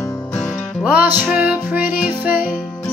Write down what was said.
Wash her pretty face.